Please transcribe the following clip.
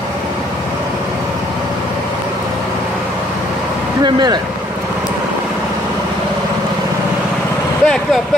Give me a minute. Back up.